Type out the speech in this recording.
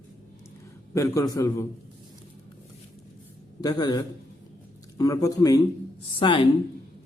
বের করে ফেলবো। দেখা যাক, আমরা প্রথমেই সাইন।